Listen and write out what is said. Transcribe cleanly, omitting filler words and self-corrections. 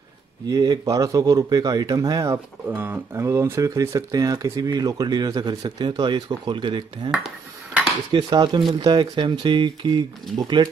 ये एक 1200 को रुपये का आइटम है। आप अमेज़ोन से भी ख़रीद सकते हैं या किसी भी लोकल डीलर से ख़रीद सकते हैं। तो आइए इसको खोल के देखते हैं। इसके साथ में मिलता है एक SMC की बुकलेट।